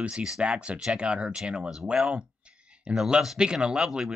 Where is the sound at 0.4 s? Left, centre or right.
Right.